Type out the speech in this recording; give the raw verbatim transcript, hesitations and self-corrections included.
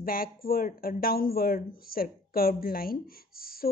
Backward, uh, downward curved line. So.